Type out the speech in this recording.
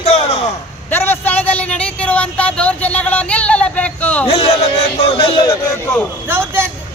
ಧರ್ಮಸ್ಥಳದಲ್ಲಿ ನಡೆಯುತ್ತಿರುವಂತಹ ದೌರ್ಜನ್ಯಗಳು ನಿಲ್ಲಲೇಬೇಕು. ನಿಲ್ಲಲೇಬೇಕು, ನಿಲ್ಲಲೇಬೇಕು. ದೌರ್ಜನ್ಯ.